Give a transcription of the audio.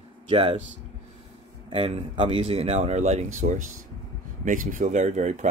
Jazz, and I'm using it now in our lighting source. Makes me feel very, very proud.